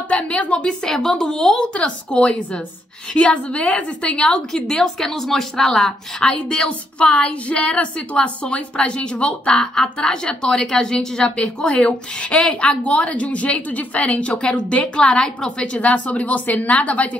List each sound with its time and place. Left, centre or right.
0.4 s a woman's voice: left
0.7 s a woman's voice: centre; by 4.4 s left
4.5 s a woman's voice: centre; by 9.3 s left
9.5 s a woman's voice: centre; by 17.1 s left